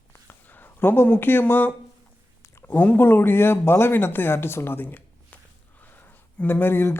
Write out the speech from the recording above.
ரொம்ப முக்கியமாக உங்களுடைய பலவீனத்தை யார்கிட்டையும் சொல்லாதீங்க. இந்த மாதிரி இருக்குது.